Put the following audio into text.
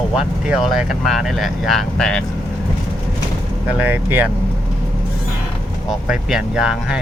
วัดเที่ยวอะไรกันมานี่แหละ ยางแตก ก็เลยเปลี่ยน ออกไปเปลี่ยนยางให้